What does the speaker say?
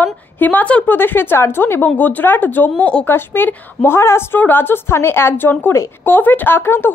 হিমাচল প্রদেশে 4 জন এবং গুজরাট, জম্মু ও কাশ্মীর, মহারাষ্ট্র, রাজস্থানে একজন করে কোভিড আক্রান্ত।